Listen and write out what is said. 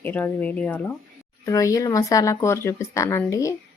ఈరోజు వీడియోలో రొయ్యల మసాలా కూర చూపిస్తానండి.